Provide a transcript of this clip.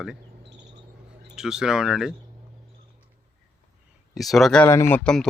చూస్తూనే ఉండండి. ఈ సొరకాయలన్నీ మొత్తం.